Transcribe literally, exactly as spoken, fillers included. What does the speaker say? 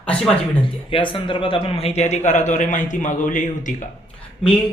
अशी माझी विनंती आहे. या संदर्भात आपण माहिती अधिकाराद्वारे माहिती मागवली होती का? मी.